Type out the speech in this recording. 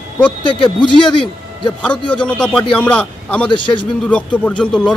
প্রত্যেককে বুঝিয়ে দিন যে ভারতীয় জনতা পার্টি আমরা আমাদের শেষ বিন্দু রক্ত পর্যন্ত লড়াই।